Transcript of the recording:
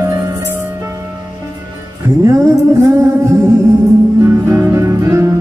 그냥 가기.